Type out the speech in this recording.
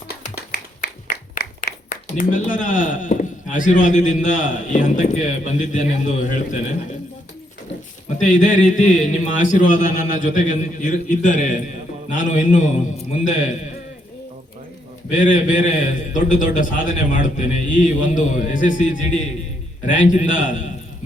ನಿಮ್ಮೆಲ್ಲರ ಆಶೀರ್ವಾದದಿಂದ ಈ ಹಂತಕ್ಕೆ ಬಂದಿದ್ದೇನೆಂದು ಹೇಳ್ತೇನೆ. ಮತ್ತೆ ಇದೇ ರೀತಿ ನಿಮ್ಮ ಆಶೀರ್ವಾದ ನನ್ನ ಜೊತೆಗೆ ಇದ್ದರೆ ನಾನು ಇನ್ನು ಮುಂದೆ ಬೇರೆ ಬೇರೆ ದೊಡ್ಡ ದೊಡ್ಡ ಸಾಧನೆ ಮಾಡುತ್ತೇನೆ. ಈ ಒಂದು SSC GD rank ಇಂದ.